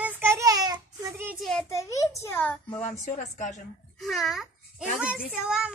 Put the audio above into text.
Скорее смотрите это видео. Мы вам все расскажем. Ага. И мы все вам.